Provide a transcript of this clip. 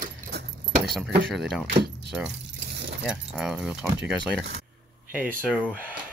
At least I'm pretty sure they don't. So, yeah, I will talk to you guys later. Hey, so